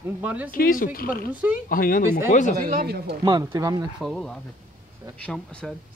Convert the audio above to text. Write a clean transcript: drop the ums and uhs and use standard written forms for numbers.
Um barulho assim, Que isso? Não sei que barulho, não sei. Arranhando alguma coisa? Sei lá, velho. Mano, teve uma menina que falou lá, velho. Chama, sério.